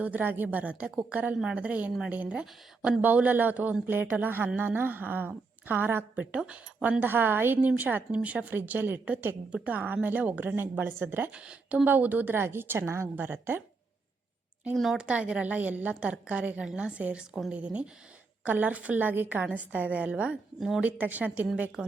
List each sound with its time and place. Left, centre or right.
0.0 s a man's voice: right
6.1 s a woman's voice: right
7.0 s a woman's voice: right
8.1 s a woman's voice: right
11.3 s a woman's voice: right
11.9 s a woman's voice: right
14.9 s a woman's voice: right
18.4 s a man's voice: right
20.6 s speech: centre
20.8 s a man's voice: right